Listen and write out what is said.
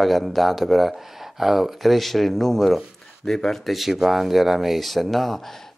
Cantata per crescere il numero dei partecipanti alla messa, no.